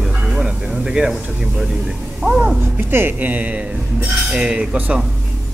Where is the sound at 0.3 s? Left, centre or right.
Centre.